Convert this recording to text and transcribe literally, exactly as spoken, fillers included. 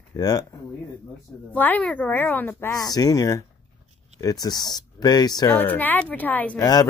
Yeah. Vladimir Guerrero on the back. Senior. It's a spacer. No, it's an advertisement. Adver-